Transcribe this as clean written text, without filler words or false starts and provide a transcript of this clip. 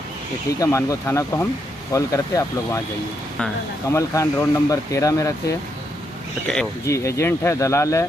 कि ठीक है, मानगो थाना को हम कॉल करते हैं, आप लोग वहाँ जाइए। कमल खान रोड नंबर 13 में रहते हैं। जी, एजेंट है, दलाल है।